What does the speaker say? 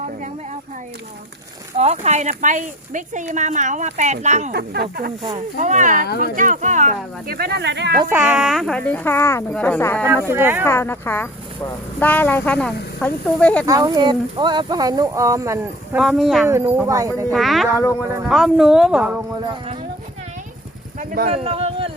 ยังไม่เอาไข่บอก อ๋อไข่นะไปบิ๊กซีมาเหมามา8 ลัง ขอบคุณค่ะ เพราะว่าของเจ้าก็เก็บไว้นั่นแหละได้เอา ภาษาสวัสดีค่ะหนูภาษาก็มาซื้อกับข้าวนะคะ ได้อะไรคะนั่นเขาจะตู้ไปเห็ด เอาเห็ดโอ้ยเอาไปให้หนูออมมัน ออมมีหยัง ซื้อหนูไว้ ฮะ ยาลงไว้แล้วนะ ออมหนูบอก ลงไว้แล้ว มันเป็นเงินเราเงิน